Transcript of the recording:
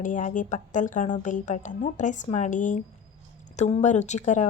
ಹಾಗೆ ಪಕ್ಕದಲ್ಲಿ ಕಾಣೋ ಬೆಲ್ ಬಟನ್ನ ಪ್ರೆಸ್ ಮಾಡಿ. ತುಂಬ ರುಚಿಕರ.